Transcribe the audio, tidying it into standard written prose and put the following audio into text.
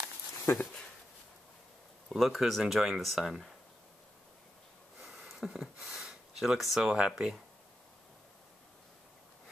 Look who's enjoying the sun. She looks so happy.